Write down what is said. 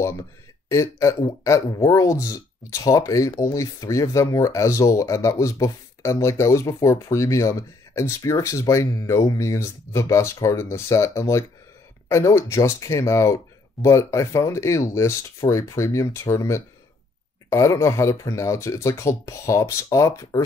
It at Worlds top 8, only 3 of them were Ezel, and that was before Premium. And Spearex is by no means the best card in the set. And like, I know it just came out, but I found a list for a premium tournament. I don't know how to pronounce it. It's like called Pops Up or